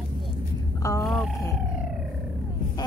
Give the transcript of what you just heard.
Okay.